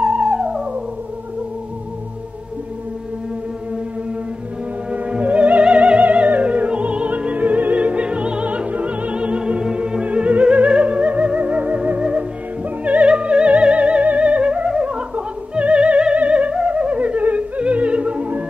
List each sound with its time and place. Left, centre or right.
0.0 s theremin: centre
4.9 s opera: right
12.0 s music: right